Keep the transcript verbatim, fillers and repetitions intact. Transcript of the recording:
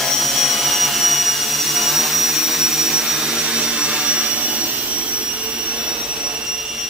(no speech)